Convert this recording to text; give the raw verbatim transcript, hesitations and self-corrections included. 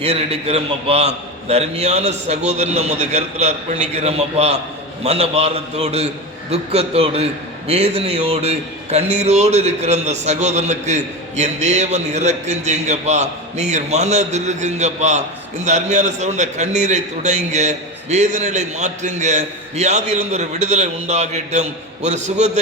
ஏறெடுக்கிறோம் அப்பா. இந்த அருமையான சகோதரன் உமது கரத்தில் அர்ப்பணிக்கிறோம் அப்பா. மனபாரத்தோடு, துக்கத்தோடு, வேதனையோடு, கண்ணீரோடு இருக்கிற அந்த சகோதரனுக்கு என் தேவன் இரக்கம் செய்யுங்கப்பா. நீங்கள் மனதிருக்குங்கப்பா. இந்த அருமையான சகோதரன் கண்ணீரை துடைங்க, வேதனைகளை மாற்றுங்க. வியாதியிலிருந்து ஒரு விடுதலை உண்டாகட்டும், ஒரு சுகத்தை.